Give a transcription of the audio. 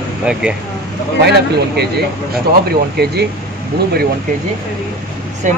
Okay. Pineapple 1 kg, strawberry 1 kg, blueberry 1 kg, same.